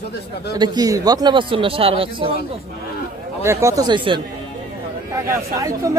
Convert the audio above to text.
এটা কি বকনা বাচ্চা না ষাঁড় বাচ্চা? এটা কত চাইছেন?